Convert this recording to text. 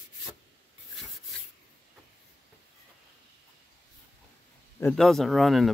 It doesn't run in the